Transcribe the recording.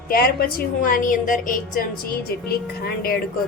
ત્યાર પછી હું આની અંદર 1 ચમચી જેટલી ખાંડ એડ કરું.